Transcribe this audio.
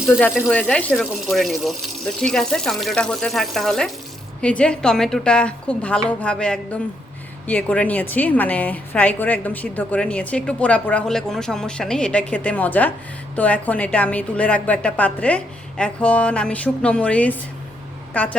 যাতে হয়ে যায় সেরকম করে নিব। তো ঠিক আছে, টমেটোটা হতে থাক তাহলে। এই যে টমেটোটা খুব ভালোভাবে একদম ইয়ে করে নিয়েছি, মানে ফ্রাই করে একদম সিদ্ধ করে নিয়েছি। একটু পোড়া পোড়া হলে কোনো সমস্যা নেই, এটা খেতে মজা। তো এখন এটা আমি তুলে রাখবো একটা পাত্রে। এখন আমি শুকনো মরিচ, কাঁচা